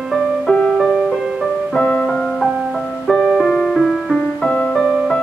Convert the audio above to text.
(no speech)